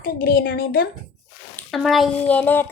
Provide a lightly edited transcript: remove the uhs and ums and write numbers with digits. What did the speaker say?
ഗ്രീനാണ്. ഇത് നമ്മളെ ഈ ഇലയൊക്കെ.